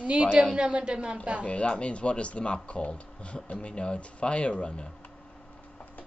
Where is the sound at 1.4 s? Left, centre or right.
Left.